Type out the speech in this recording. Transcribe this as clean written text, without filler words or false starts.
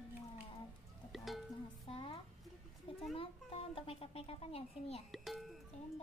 Ya, untuk alat masak, kacamata untuk makeup-makeupan ya sini ya. Cendol.